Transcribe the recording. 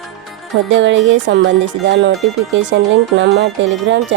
ಹುದ್ದೆಗಳಿಗೆ ಸಂಬಂಧಿಸಿದ notification link ನಮ್ಮ ಟೆಲಿಗ್ರಾಮ್.